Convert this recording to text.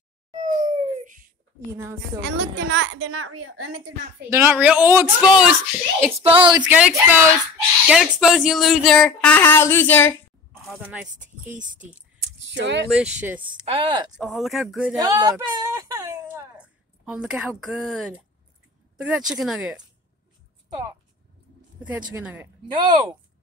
You know, so And look, they're not real. I mean, they're not fake. They're not real. Oh, exposed! Exposed! Get exposed! Get exposed, you loser! Ha ha, loser! Oh, they're nice, tasty, delicious. Up. Oh, look how good that looks. Oh, look at how good. Look at that chicken nugget. Stop. Look at that chicken nugget. No.